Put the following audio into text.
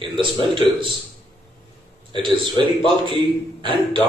in the smelters. It is very bulky and